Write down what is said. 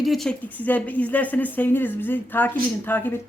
Video çektik size. İzlerseniz seviniriz. Bizi takip edin. Takip et.